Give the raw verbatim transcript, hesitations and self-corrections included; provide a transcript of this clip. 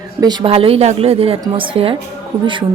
বেশ ভালোই লাগলো এদের অ্যাটমসফিয়ার, খুবই সুন্দর।